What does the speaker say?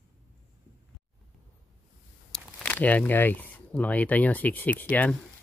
Ayan guys, kung nakita nyo, 6-6 yan.